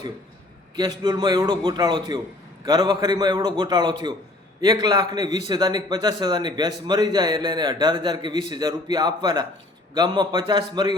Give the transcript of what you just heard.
થયો, કેશડોલમાં એવડો ગોટાળો થયો, ઘર વખરીમાં એવડો ગોટાળો થયો. 1,20,000ની 50,000ની ભેંસ મરી જાય એટલે એને 18,000 કે 20,000 રૂપિયા આપવાના. ગામમાં 50 મરી.